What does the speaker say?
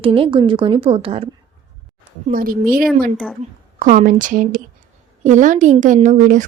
గుంజుకొని పోతారు. మరి మీరేమంటారు? కామెంట్ చేయండి. ఇలాంటి ఇంకా ఎన్నో వీడియోస్.